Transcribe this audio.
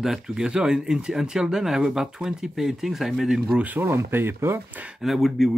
That together. Until then, I have about 20 paintings I made in Brussels on paper, and I would be